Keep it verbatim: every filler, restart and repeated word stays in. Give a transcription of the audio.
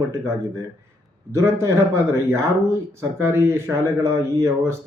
ಮಟ್ಟಕ್ಕಾಗಿದೆ. ದುರಂತ ಏನಪ್ಪ ಅಂದರೆ, ಯಾರೂ ಸರ್ಕಾರಿ ಶಾಲೆಗಳ ಈ ಅವ್ಯವಸ್ಥೆ.